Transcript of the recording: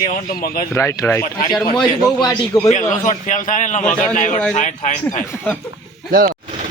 તો મગજ રાઈટ. શર્મો બહુ વાટી ગયો. પહેલો શોટ ફેલ થાય ને એટલે મગજ ડાયવર્ટ થાય થાય ને થાય. લો.